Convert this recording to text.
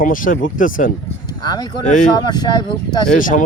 সমস্যায় ভুগতেছেন? আমি কোনো সমস্যায় ভুগতেছি। এই।